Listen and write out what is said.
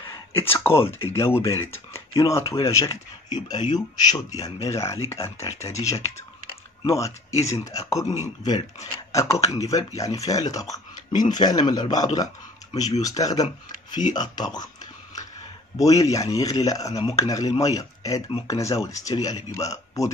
It's cold، الجو بارد. You نقط wear a jacket، يبقى you should، ينبغي عليك أن ترتدي جاكيت. نقط isn't a cooking verb. A cooking verb يعني فعل طبخ. مين فعل من الأربعة دول مش بيستخدم في الطبخ؟ Boil يعني يغلي، لا أنا ممكن أغلي المية. Add ممكن أزود. Stir يقلب، يبقى.